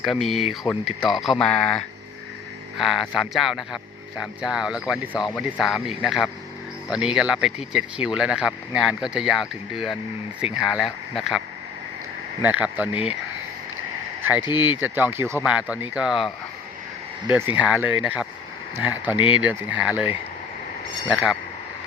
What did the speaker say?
ก็มีคนติดต่อเข้ามา สามเจ้านะครับสามเจ้าแล้วก็วันที่ 2 วันที่ 3 อีกนะครับ ตอนนี้ก็รับไปที่ 7 คิวแล้วนะครับ งานก็จะยาวถึงเดือนสิงหาแล้วนะครับ ตอนนี้ ใครที่จะจองคิวเข้ามาตอนนี้ก็ เดือนสิงหาเลยนะครับนะฮะตอนนี้เดือนสิงหาเลย นะครับ